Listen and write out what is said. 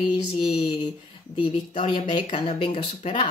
Crisi di Victoria Beckham venga superata.